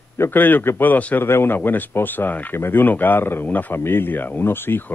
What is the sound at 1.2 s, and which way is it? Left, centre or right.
Speech, left.